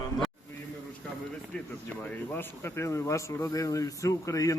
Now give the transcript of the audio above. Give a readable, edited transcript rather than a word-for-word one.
Своїми ручками весь світ обнімає, і вашу хатину, і вашу родину, і всю Україну.